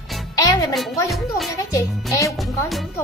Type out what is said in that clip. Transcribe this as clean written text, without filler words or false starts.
Eo thì mình cũng có nhúng thun nha các chị, eo cũng có nhúng thun.